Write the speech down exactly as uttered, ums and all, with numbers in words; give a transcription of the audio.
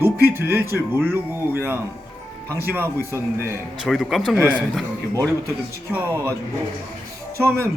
높이 들릴 줄 모르고 그냥 방심하고 있었는데 저희도 깜짝 놀랐습니다. 네, 좀 이렇게 머리부터 좀 찍혀가지고 처음엔.